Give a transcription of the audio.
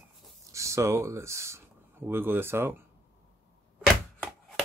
So let's wiggle this out.